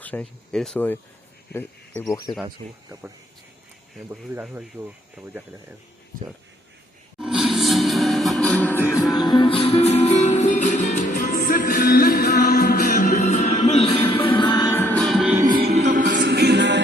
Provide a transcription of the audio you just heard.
এই বক্সে গান শুনবো, তারপরে বসে বসে গান শোনা কি করবো, তারপর দেখা দেখা যাবে। চল।